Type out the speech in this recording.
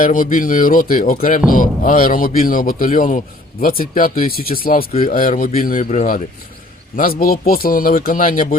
Аеромобільної роти окремого аеромобільного батальйону 25-ї Січеславської аеромобільної бригади. Нас було послано на виконання.